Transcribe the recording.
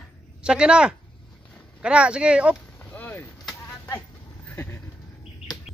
Sakit na. Kana, sige, op. Oy.